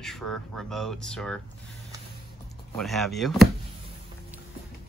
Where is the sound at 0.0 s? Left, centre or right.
Centre.